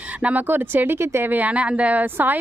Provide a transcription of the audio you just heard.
நமக்கு ஒரு செடிக்கு தேவையான அந்த சாய்.